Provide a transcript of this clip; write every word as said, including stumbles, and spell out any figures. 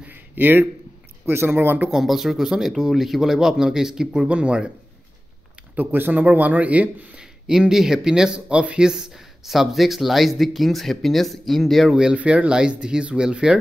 এৰ question number ওৱানটো compulsory question, এইটো লিখিব লাগিব, আপোনালোকে স্কিপ কৰিব নোৱাৰে। তো কুৱেশ্যন নম্বৰ ওৱানৰ A, in the happiness of his subjects lies the king's happiness, in their welfare lies his welfare.